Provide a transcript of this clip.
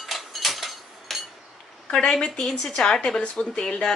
कढ़ाई में 3 से 4 टेबलस्पून तेल डालें।